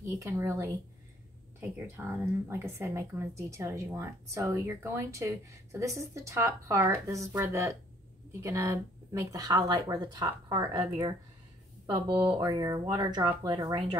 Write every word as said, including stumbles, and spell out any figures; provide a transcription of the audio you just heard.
You can really take your time and, like I said, make them as detailed as you want. So you're going to, so this is the top part. This is where the, you're gonna make the highlight where the top part of your bubble or your water droplet or raindrop.